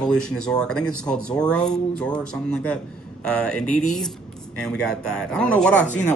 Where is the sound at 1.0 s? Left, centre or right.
Centre.